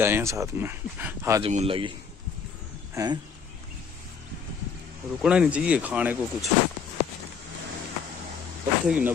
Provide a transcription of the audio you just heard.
आए हैं साथ में हाजमोला की हैं, रुकना नहीं चाहिए खाने को कुछ। पत्थर की।